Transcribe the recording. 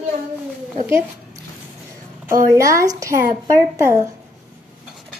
Okay, और last है purple.